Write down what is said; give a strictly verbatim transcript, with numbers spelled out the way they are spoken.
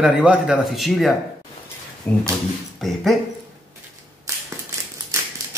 Arrivati dalla Sicilia, un po' di pepe.